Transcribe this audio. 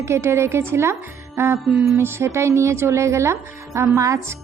কেটে রেখেছিলাম, সেটাই নিয়ে চলে গেলাম। মাছ।